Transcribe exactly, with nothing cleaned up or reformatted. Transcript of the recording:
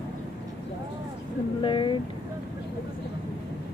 Blurred.